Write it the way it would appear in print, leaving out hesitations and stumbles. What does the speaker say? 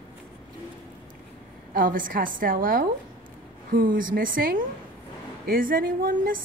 Elvis Costello. Who's missing? Is anyone missing?